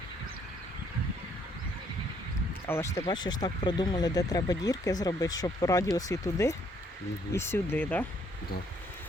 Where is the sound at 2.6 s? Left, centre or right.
Centre.